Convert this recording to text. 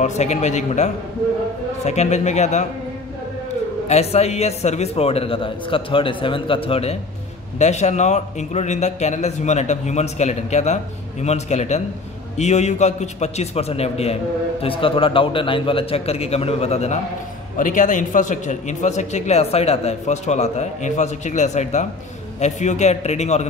और second page एक minute, second page में क्या था, SIES service provider का था, इसका थर्ड है, सेवन्थ का थर्ड है। Dash are not included in the canal human atom, human skeleton, क्या था, human skeleton. EOU का कुछ 25% FDI, तो इसका थोड़ा डाउट है, नाइन्थ वाला चेक करके कमेंट में बता देना। और ये क्या था, इंफ्रास्ट्रक्चर, इंफ्रास्ट्रक्चर के लिए असाइड आता है, फर्स्ट वाला आता है, इंफ्रास्ट्रक्चर के लिए असाइड था। FEO क्या है, ट्रेडिंग।